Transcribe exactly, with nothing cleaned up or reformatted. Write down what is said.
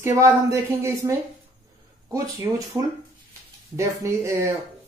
इसके बाद हम देखेंगे इसमें कुछ यूजफुल डेफिनी।